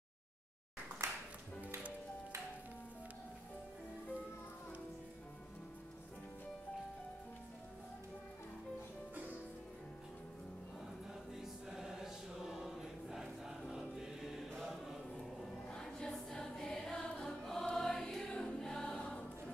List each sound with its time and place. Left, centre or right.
1.0 s music: right
11.3 s choir: centre; by 19.5 s left